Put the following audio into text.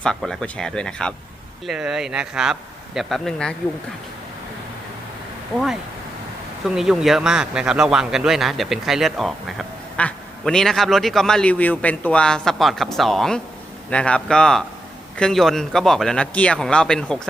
ฝากกดไลค์กดแชร์ด้วยนะครับ เลยนะครับ เดี๋ยวแป๊บนึงนะ ยุงกัด โอ้ย ช่วงนี้ยุงเยอะมากนะครับ ระวังกันด้วยนะ เดี๋ยวเป็นไข้เลือดออกนะครับอ่ะวันนี้นะครับรถที่ก็มารีวิวเป็นตัวสปอร์ตขับ2นะครับ ก็เครื่องยนต์ก็บอกไปแล้วนะ เกียร์ของเราเป็น 6